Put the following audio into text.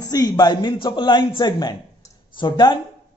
C by means of a line segment. So done.